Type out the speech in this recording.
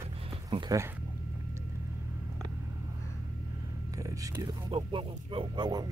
Okay. Okay, just get it. Whoa, whoa, whoa, whoa, whoa, whoa.